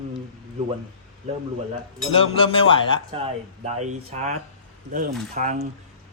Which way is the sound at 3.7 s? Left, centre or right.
Right.